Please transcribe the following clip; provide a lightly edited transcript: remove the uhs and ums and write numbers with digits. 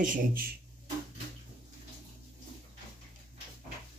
Gente.